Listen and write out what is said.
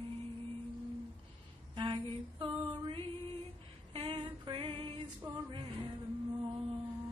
I give glory and praise forevermore.